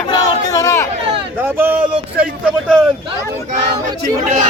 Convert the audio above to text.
दाबा लोकशाहीचं बटन.